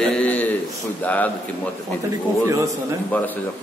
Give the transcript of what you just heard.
Cuidado, que moto é Falta de perigoso, confiança, né? Embora seja.